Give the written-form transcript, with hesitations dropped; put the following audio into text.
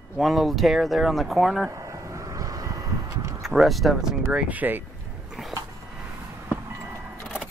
One little tear there on the corner. The rest of it's in great shape.